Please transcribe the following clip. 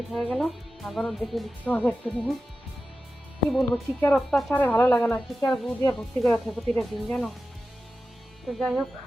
হয়ে গেল, আবারও দেখে দিচ্ছি তোমাদেরকে নিয়ে। কি বলবো, চিকার অত্যাচারে ভালো লাগে না, চিকার গু দিয়ে ভর্তি করে থাকে প্রতিটা দিন, জানো তো। যাই হোক।